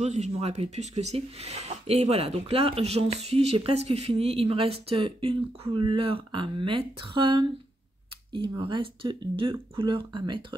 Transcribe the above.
Mais je me rappelle plus ce que c'est. Et voilà, donc là, j'en suis, j'ai presque fini. Il me reste une couleur à mettre. Il me reste deux couleurs à mettre.